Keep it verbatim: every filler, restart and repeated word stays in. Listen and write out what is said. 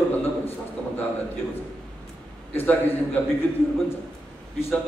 भन्दा पनि स्वास्थ्य मन्त्रालयलाई दिएको छ। यस्ता किसिमका विकृतिहरू पनि छन्। विसङ्गति।